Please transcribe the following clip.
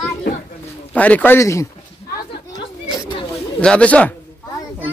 पारी कहिलेदेखि जाँदैछ?